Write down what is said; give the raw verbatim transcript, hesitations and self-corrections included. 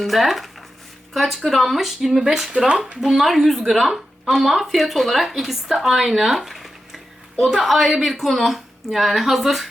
Kaç grammış? yirmi beş gram. Bunlar yüz gram. Ama fiyat olarak ikisi de aynı. O da ayrı bir konu. Yani hazır.